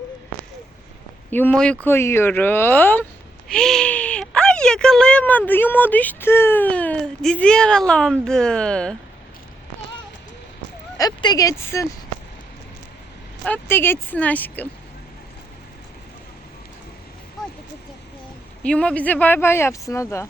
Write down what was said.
Yumo'yu koyuyorum. Ay yakalayamadı. Yumo düştü. Dizi yaralandı. Öp de geçsin. Öp de geçsin aşkım. Yumo bize bay bay yapsın o da.